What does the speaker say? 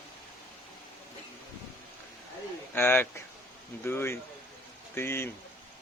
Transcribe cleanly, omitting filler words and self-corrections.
1, 2, 3।